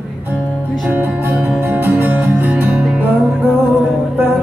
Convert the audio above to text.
We should Google about the bridge, see if they I'm going back.